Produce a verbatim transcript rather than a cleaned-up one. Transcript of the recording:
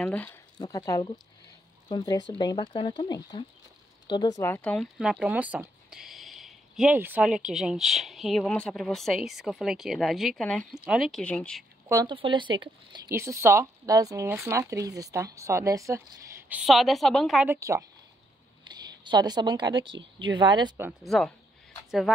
No catálogo, por um preço bem bacana também, tá? Todas lá estão na promoção. E é isso, olha aqui, gente. E eu vou mostrar pra vocês, que eu falei que ia dar dica, né? Olha aqui, gente, quanta folha seca. Isso só das minhas matrizes, tá? Só dessa, só dessa bancada aqui, ó. Só dessa bancada aqui, de várias plantas, ó. Você vai